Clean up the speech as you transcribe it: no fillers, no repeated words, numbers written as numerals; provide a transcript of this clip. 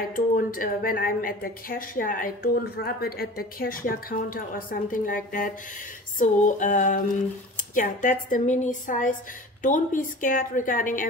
I don't, when I'm at the cashier, I don't rub it at the cashier counter or something like that. So yeah, that's the mini size. Don't be scared regarding